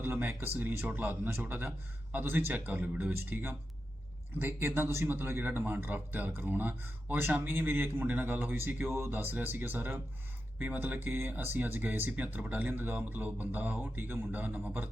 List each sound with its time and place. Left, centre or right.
0.0 s speech: right